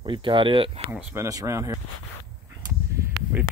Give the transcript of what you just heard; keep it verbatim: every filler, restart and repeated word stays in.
We've got it. I'm gonna spin this around here. We've